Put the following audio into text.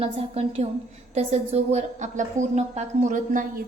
झाकण ठेवून, तसंच जोवर आपला पूर्ण पाक मुरत नाही.